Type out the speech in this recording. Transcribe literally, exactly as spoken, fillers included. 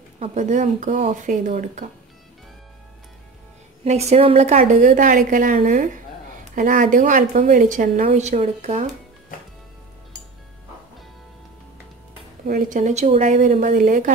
അപ്പോൾ ഇത് നമുക്ക് ഓഫ് ചെയ്ത് കൊടുക്കാം. നെക്സ്റ്റ് നമ്മൾ കടുക് താളിക്കലാണ്. അതിലാദ്യം അല്പം വെളിച്ചെണ്ണ ഒഴിച്ചു കൊടുക്കുക. വെളിച്ചെണ്ണ ചൂടായി വരുമ്പോൾ അതിൽ